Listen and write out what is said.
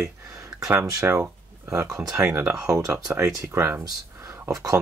Clamshell container that holds up to 80 grams of